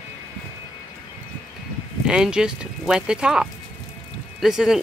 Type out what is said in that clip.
And just wet the top. This isn't